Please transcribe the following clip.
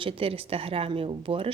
400 г борошна.